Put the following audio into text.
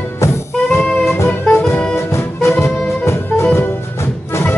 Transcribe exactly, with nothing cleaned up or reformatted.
(no speech)